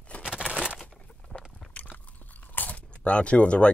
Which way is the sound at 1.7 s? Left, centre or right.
Left.